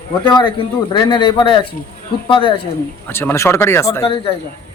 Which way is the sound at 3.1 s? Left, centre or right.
Centre.